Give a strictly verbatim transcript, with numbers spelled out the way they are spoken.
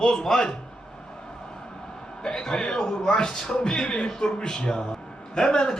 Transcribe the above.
Bozma haydi. Pedri. Amına koyayım, ay çalmayı deyip durmuş ya. Hemen.